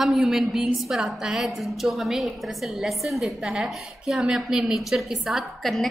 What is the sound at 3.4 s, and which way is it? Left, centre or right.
A woman's voice, centre.